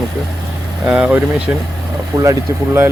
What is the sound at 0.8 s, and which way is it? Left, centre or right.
Speech, centre.